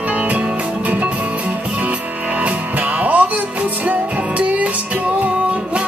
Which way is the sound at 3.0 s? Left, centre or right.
Right.